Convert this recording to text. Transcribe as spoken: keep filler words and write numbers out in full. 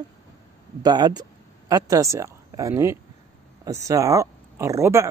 بعد التاسعة، يعني الساعة الربع.